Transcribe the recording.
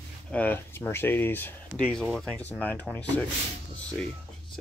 It's Mercedes diesel. I think it's a 926. Let's see.